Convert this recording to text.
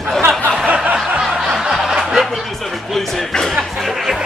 We'll put this up and please here.